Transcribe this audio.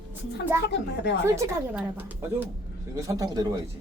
진짜? 산 타고 내려와야 돼. 솔직하게 말해봐. 맞아. 이거 산 타고 내려와야지.